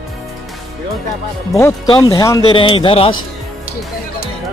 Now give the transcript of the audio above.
बहुत कम ध्यान दे रहे हैं इधर आज।